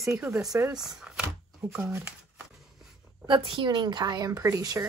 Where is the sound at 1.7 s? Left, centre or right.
Right.